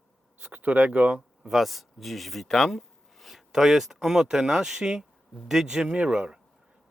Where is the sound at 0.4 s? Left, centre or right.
Right.